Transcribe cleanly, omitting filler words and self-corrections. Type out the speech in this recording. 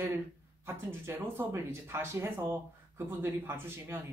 같은 주제로 수업을 이제 다시 해서 그분들이 봐주시면.